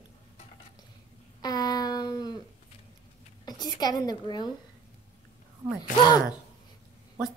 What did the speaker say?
I just got in the room. Oh my gosh. What's